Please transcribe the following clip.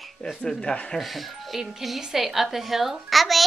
It's a daughter. Aiden, can you say up a hill? Up a